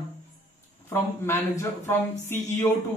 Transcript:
From manager, from CEO to